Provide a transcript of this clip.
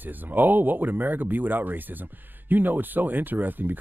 Oh, what would America be without racism? You know, it's so interesting because